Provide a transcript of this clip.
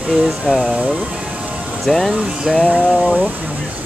Is of Denzel.